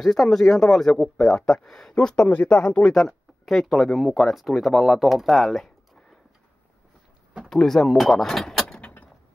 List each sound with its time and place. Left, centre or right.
0.0 s a man's voice: centre
2.2 s speech: left; by 6.1 s centre
7.4 s speech: centre
8.6 s vehicle: centre